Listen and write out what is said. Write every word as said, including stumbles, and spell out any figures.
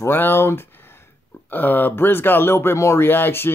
Round. Uh, Brizz got a little bit more reaction.